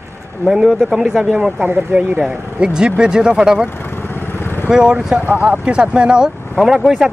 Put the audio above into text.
महेंद्र तो कंपनी से अभी हम काम करके आ ही रहे हैं। एक जीप भेजिए तो फटाफट। कोई और आपके साथ में है ना? और हमारा कोई साथ।